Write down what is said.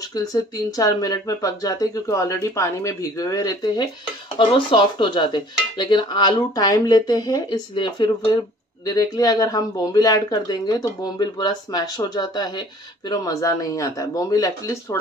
मुश्किल से 3-4 मिनट में पक जाते हैं, क्योंकि ऑलरेडी पानी में भीगे हुए रहते हैं और वो सॉफ्ट हो जाते हैं। लेकिन आलू टाइम लेते हैं, इसलिए फिर डायरेक्टली अगर हम बोम्बिल ऐड कर देंगे तो बोम्बिल पूरा स्मैश हो जाता है, फिर वो मज़ा नहीं आता है। बोम्बिल एटलीस्ट थोड़ा